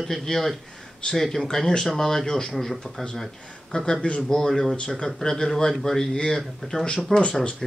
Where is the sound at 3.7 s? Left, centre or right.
Centre.